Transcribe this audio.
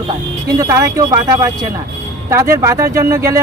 কিন্তু তারা কেউ বাধা পাচ্ছে না। তাদের বাধার জন্য গেলে।